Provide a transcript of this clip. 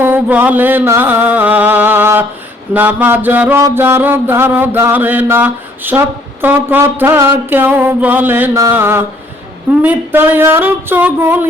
বলে না, নামাজ রোজার ধার ধারে না, সত্য কথা কেউ বলে না, মিথ্যার চগলি।